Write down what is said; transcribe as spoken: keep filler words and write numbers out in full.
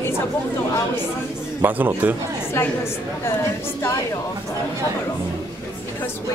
It's a Bordeaux R O C. 맛은 어때요? It's like a uh, style of uh, Pomerol because we.